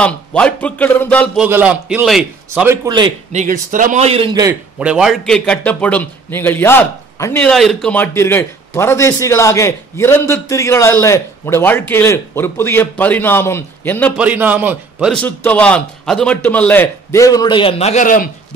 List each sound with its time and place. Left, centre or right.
0.0 s speech: centre
14.1 s a man's voice: centre; by 18.3 s left